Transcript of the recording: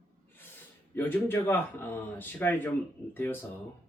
요즘 제가 시간이 좀 되어서.